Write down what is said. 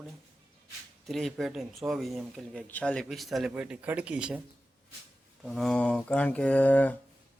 30 પેટી 24 એમ કે 40-45 પેટી ખડકી છે, પણ કારણ કે.